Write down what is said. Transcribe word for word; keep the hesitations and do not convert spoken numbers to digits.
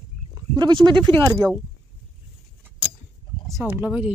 ओमफ्राय बैथिंबायदि फैदों आरो बेयाव जावलाबायदों।